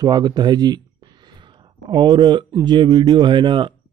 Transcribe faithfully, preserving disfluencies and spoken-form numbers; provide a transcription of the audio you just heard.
स्वागत है जी। और ये वीडियो है ना।